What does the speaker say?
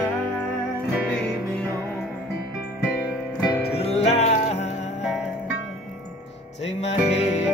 Lead me on to the light. Take my hand.